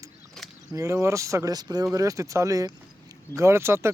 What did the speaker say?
वेळेवर सगळे स्प्रे वगैरे व्यवस्थित चालू आहे. गळचा तर.